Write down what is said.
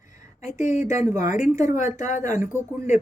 అయితే దాన్ని వాడిన తర్వాత అది అనుకోకుండా.